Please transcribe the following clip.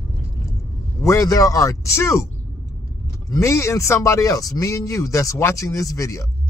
Where there are two, me and somebody else, me and you, that's watching this video.